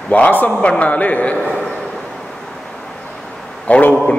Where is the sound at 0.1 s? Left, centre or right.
Left.